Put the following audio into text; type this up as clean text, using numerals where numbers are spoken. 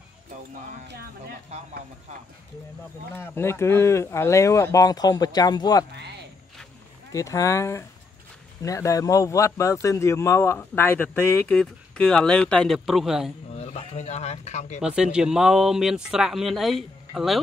ទៅមកថងមកមកថង នេះគឺអាលេវបងធំប្រចាំវត្តគេថាអ្នកដែលមកវត្តបើសិនជាមកដៃទទេគឺអាលេវតែងតែព្រុសហើយ បាក់ថ្មិញអស់ហើយខំគេ បើសិនជាមកមានស្រាក់មានអីអាលេវ។